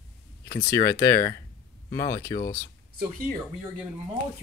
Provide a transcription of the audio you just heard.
You can see right there, molecules. So here we are given molecules.